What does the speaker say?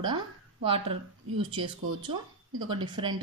కూడా water use చేసుకోవచ్చు. ఇది ఒక డిఫరెంట్.